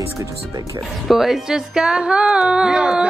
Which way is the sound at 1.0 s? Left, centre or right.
Centre.